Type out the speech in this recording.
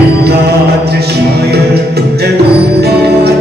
आज शायर है।